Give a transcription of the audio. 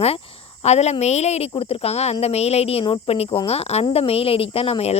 அதில் mail ID கொடுத்துருக்காங்க. அந்த மெயில் ஐடியை நோட் பண்ணிக்கோங்க. அந்த மெயில் ஐடிக்கு தான் நம்ம எல்லா.